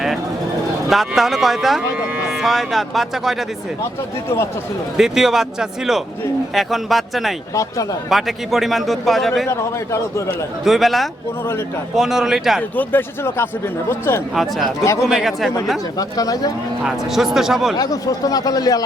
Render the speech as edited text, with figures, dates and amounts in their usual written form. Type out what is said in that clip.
দাঁত তাহলে কয়টা? 6 দাঁত। বাচ্চা কয়টা দিছে? বাচ্চা দ্বিতীয় বাচ্চা ছিল। দ্বিতীয় বাচ্চা ছিল, এখন বাচ্চা নাই। বাচ্চা নাই। বাটে কি পরিমাণ দুধ পাওয়া যাবে? লিটার হবে এটারও দুই বেলায়। দুই বেলা 15 লিটার। 15 লিটার। দুধ বেশি ছিল কাছে বিনে, বুঝছেন? আচ্ছা, দুধ কমে গেছে এখন না? বাচ্চা নাই যে। আচ্ছা, সুস্থ সবল? একদম সুস্থ না থাকলে।